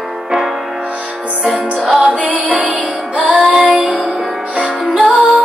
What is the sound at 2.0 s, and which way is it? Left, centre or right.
Music, right.